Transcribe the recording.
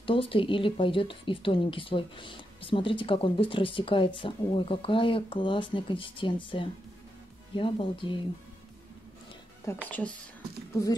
Толстый или пойдет и в тоненький слой. Посмотрите, как он быстро растекается. Ой, какая классная консистенция. Я обалдею. Так, сейчас пузырь.